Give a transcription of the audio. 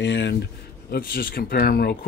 And let's just compare them real quick.